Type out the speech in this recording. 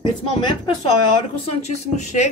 Esse momento, pessoal, é a hora que o Santíssimo chega.